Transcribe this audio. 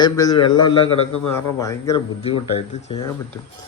പെയ്ത് വെള്ളമെല്ലാം കിടക്കുന്ന കാരണം ഭയങ്കര ബുദ്ധിമുട്ടായിട്ട് ചെയ്യാൻ പറ്റും.